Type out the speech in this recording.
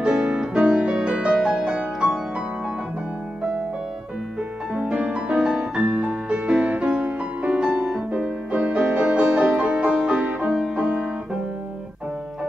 (no speech)